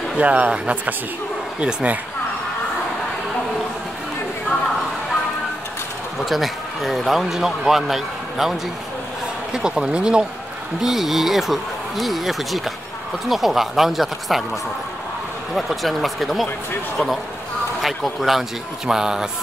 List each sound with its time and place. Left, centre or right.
0.2 s speech: right
6.1 s speech: centre
10.8 s speech: centre
15.5 s speech: centre
17.8 s speech: centre